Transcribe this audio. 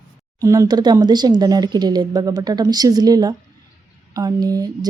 नंतर त्यामध्ये शेंगदाणे ॲड केलेले आहेत. बघा, बटाटा मी शिजलेला आणि जे.